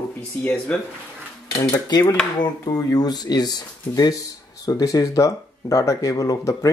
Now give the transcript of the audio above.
PC as well. And the cable you want to use is this. So this is the data cable of the